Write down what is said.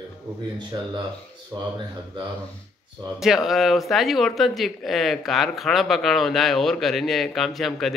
وہ بھی انشاءاللہ ثواب نے حقدار ہون، ثواب۔ اچھا، استاد جی، عورتاں جی گھر کھانا پکانا ہوندا ہے، اور گھر نے کم شم کدے۔